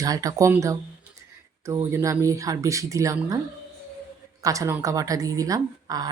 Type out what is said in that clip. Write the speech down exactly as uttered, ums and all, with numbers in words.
ঝালটা কম দাও। তো ওই জন্য আমি আর বেশি দিলাম না, কাঁচা লঙ্কা বাটা দিয়ে দিলাম। আর।